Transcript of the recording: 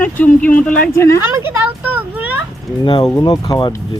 চুমকি মতো লাগছে না? আমাকে দাও তো ওগুলো। না, ওগুলো খাওয়ার।